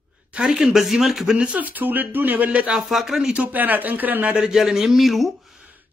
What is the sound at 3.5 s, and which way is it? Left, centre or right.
Speech, right.